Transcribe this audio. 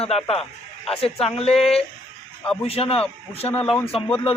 दाता असे चांगले आभूषणं भूषणं लावून संबोधलं.